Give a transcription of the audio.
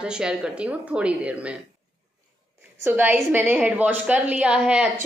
Share करती हूँ थोड़ी देर में। सो गाइज, मैंने हेड वॉश कर लिया है अच्छे।